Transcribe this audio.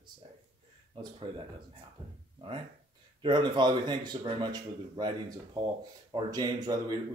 To say. Let's pray that doesn't happen. All right? Dear Heavenly Father, we thank you so very much for the writings of Paul, or James, rather. We